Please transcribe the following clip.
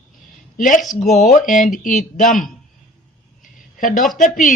Let's go and eat them. Head of the